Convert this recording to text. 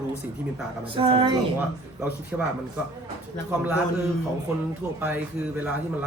รู้สิ่งที่มินตากำลังจะเสนอเราเพราะว่าเราคิดแค่ว่ามันก็ความรักของคนทั่วไปคือเวลาที่มัน